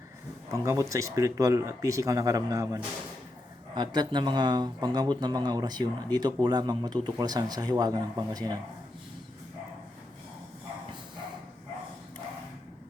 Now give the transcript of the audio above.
Panggamot sa spiritual at physical na karamdaman. At lahat ng mga panggamot ng mga orasyon, dito po lamang matutuklasan sa Hiwaga ng Pangasinan.